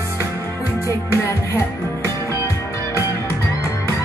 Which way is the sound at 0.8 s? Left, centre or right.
Left.